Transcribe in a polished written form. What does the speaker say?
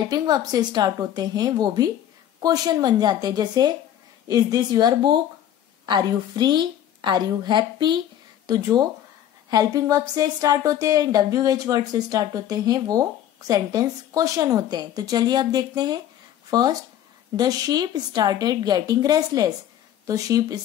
Helping verb से start होते हैं वो भी क्वेश्चन बन जाते हैं। जैसे is this your book, are you free, are you happy. तो जो हेल्पिंग वर्ब से स्टार्ट होते हैं, WH word से स्टार्ट होते हैं, वो सेंटेंस क्वेश्चन होते हैं। तो चलिए अब देखते हैं। First, the sheep started getting restless. तो शीप